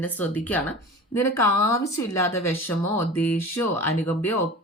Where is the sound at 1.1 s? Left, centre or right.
Left.